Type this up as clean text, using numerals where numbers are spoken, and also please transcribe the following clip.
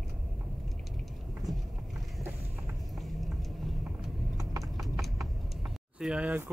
Si.